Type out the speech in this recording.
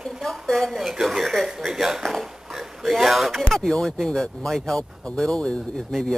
Can tell Fred knows You come here. Christmas. Right down. Right down. The only thing that might help a little is maybe.